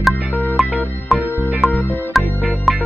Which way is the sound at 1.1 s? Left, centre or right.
Right.